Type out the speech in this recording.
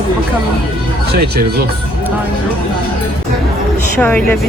Bakalım. Çay içeriz olsun. Aynen. Şöyle bir